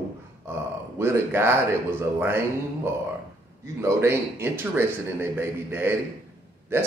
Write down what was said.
with a guy that was a lame or, you know, they ain't interested in their baby daddy. That's